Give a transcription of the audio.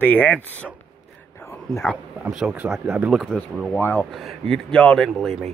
The handsome. Now, I'm so excited. I've been looking for this for a while. Y'all didn't believe me.